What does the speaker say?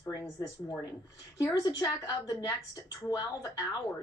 Springs this morning. Here's a check of the next 12 hours.